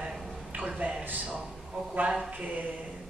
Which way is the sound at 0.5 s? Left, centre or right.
Right.